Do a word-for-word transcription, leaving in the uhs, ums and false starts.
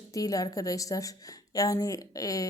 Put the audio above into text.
Değil arkadaşlar. Yani e,